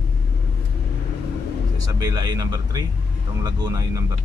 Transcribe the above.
Sa Isabela ay number 3, itong Laguna ay number